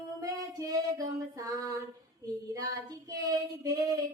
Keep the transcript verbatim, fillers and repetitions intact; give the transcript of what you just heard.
ઘૂમે છે ગમસાન, મીરાજી કેરી ભેટ.